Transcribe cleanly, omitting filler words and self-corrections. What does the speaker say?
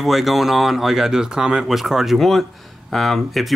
Giveaway going on. All you gotta do is comment which card you want. If you